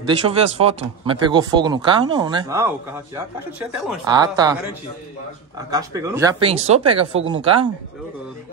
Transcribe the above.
Deixa eu ver as fotos. Mas pegou fogo no carro não, né? Não, o carro aqui, a caixa tinha até longe. Ah, tá. Garantir. A caixa pegando Já pensou pega fogo no carro?